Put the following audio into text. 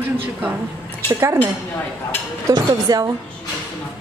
Шикарный. Шикарный? То, что взял.